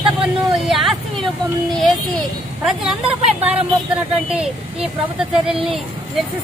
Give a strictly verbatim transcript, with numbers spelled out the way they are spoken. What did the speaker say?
పన్ను, ఈ ఆస్తి విలువ పన్నుని వేసి ప్రజలందరిపై భారం మోపుతున్నటువంటి ఈ ప్రభుత్వ చర్యల్ని నిరసిస్తూ.